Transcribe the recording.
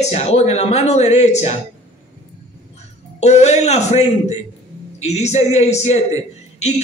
Oigan, en la mano derecha o en la frente. Y dice 17, y